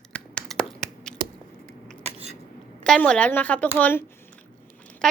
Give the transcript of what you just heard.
ใกล้หมดแล้วนะครับทุกคน